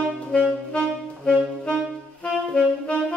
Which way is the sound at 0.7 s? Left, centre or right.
Left.